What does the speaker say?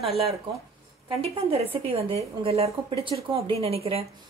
நல்லாயிருக்கும். கண்டிப்பாக இந்த ரெசிபி வந்து உங்கள் எல்லாருக்கும் பிடிச்சிருக்கும் அப்படின்னு நினைக்கிறேன்.